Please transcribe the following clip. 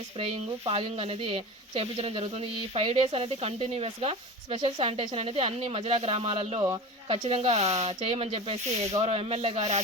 Spraying, fogging అనేది చేపించడం జరుగుతుంది. ఈ 5 డేస్ అనేది కంటిన్యూస్గా స్పెషల్ శానిటేషన్ అనేది అన్ని మజరా గ్రామాలలో ఖచ్చితంగా చేయమని చెప్పేసి గౌరవ ఎమ్మెల్యే గారి.